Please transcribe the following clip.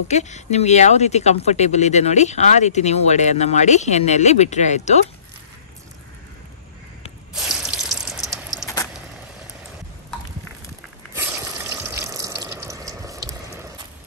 Okay, ನಿಮಗೆ ಯಾವ ರೀತಿ ಕಂಫರ್ಟೇಬಲ್ ಇದೆ ನೋಡಿ, ಆ ರೀತಿ ನೀವು ವಡೆಯನ್ನು ಮಾಡಿ ಎಣ್ಣೆಯಲ್ಲಿ ಬಿಟ್ಟರೆ ಆಯಿತು.